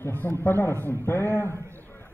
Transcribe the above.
Qui ressemble pas mal à son père.